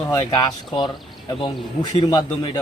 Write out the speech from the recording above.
হয় ঘাস খড় এবং ভুসির মাধ্যমে এটা।